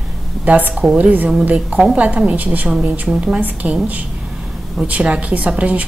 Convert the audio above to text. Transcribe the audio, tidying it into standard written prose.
Das cores, eu mudei completamente, deixei o ambiente muito mais quente. Vou tirar aqui só pra gente